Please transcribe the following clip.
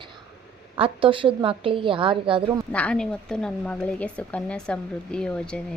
10 ವರ್ಷದ ಮಕ್ಕಳಿಗೆ ಯಾರಿಗಾದರೂ. ನಾನಿವತ್ತು ನನ್ನ ಮಗಳಿಗೆ ಸುಕನ್ಯಾ ಸಮೃದ್ಧಿ ಯೋಜನೆ.